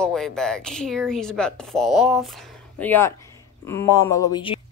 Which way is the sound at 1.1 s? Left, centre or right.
Centre.